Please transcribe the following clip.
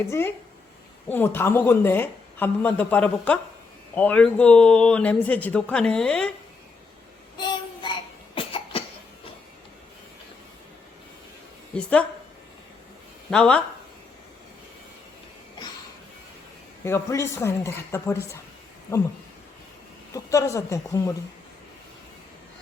그지? 어머, 다 먹었네. 한 번만 더 빨아볼까? 어이구, 냄새 지독하네. 있어? 나와? 이거 분리수거 하는데 갖다 버리자. 어머, 뚝 떨어졌네, 국물이.